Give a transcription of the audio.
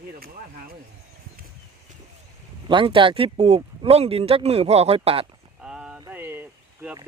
ที่เราประมาณ5 มื้อ หลังจากที่ปลูกลงดินจักมือพ่อค่อยปาด ได้เกือบ